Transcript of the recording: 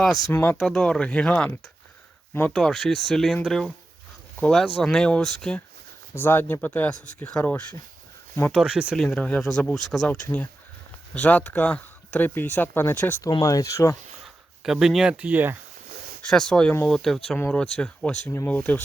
Клас Матадор Гігант. Мотор 6 циліндрів. Колеса нивовські, задні ПТСовські хороші. Мотор 6 циліндрів, я вже забув, сказав чи ні. Жатка 3,50, пане чисто мають, що кабінет є. Ще сою молотив в цьому році, осінню молотив.